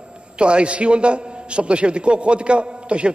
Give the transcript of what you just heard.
Το ισχύοντα στο πτωχευτικό κώδικα.